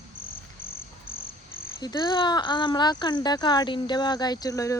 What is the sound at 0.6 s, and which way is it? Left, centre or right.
Cricket, left.